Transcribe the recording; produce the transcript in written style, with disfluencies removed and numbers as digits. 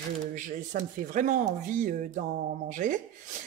Ça me fait vraiment envie d'en manger.